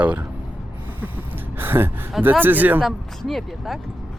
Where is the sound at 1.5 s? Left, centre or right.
Right.